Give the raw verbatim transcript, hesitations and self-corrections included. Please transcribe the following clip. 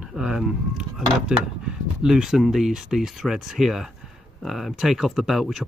Um, I'm gonna have to loosen these, these threads here, um, take off the belt, which I